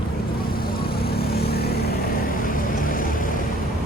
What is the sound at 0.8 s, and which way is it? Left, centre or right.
Vehicle, left.